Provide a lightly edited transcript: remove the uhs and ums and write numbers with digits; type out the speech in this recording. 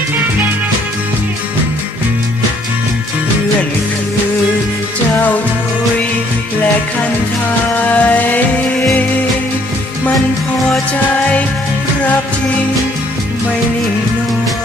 เพื่อนคือเจ้าทุยและคันไทย มันพอใจ รักจริง ไม่นิ่งนอน